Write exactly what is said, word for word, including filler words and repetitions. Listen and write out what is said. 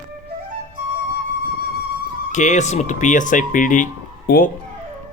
K S ಮತ್ತು P S I P D O.